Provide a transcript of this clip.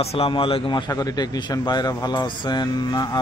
আসসালামু আলাইকুম, আশা করি টেকনিশিয়ান ভাইরা ভালো আছেন।